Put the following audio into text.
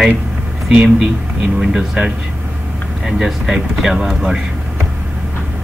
Type CMD in Windows search and just type Java version.